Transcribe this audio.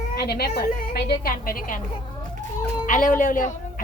อ่ะเดี๋ยวแม่เปิดไปด้วยกันไปด้วยกัน อ่ะเร็วเร็วเร็ว。